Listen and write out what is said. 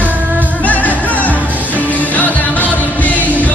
그러다 머리.